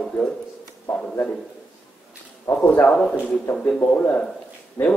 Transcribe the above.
Giới, bạo lực gia đình. Có cô giáo đó từng bị chồng tuyên bố là nếu.